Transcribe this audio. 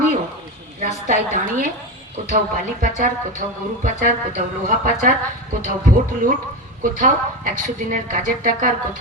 আমিও রাস্তায় দাঁড়িয়ে কোথাও বালি পাচার, কোথাও গরু পাচার, কোথাও লোহা পাচার, কোথাও ভোট লুট, কোথাও 100 দিনের কাজের টাকা, আর কোথাও।